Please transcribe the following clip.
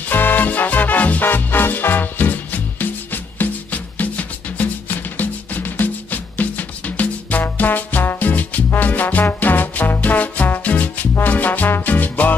(no speech)